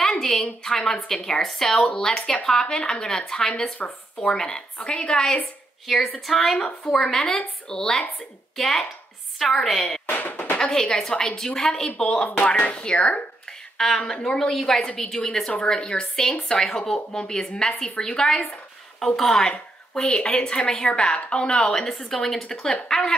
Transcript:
Spending time on skincare. So let's get popping. I'm gonna time this for 4 minutes. Okay, you guys, here's the time, 4 minutes. Let's get started. Okay, you guys, so I do have a bowl of water here. Normally you guys would be doing this over your sink, so I hope it won't be as messy for you guys. Oh God, wait, I didn't tie my hair back. Oh no, and this is going into the clip. I don't have